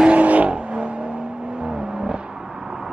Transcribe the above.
(no speech)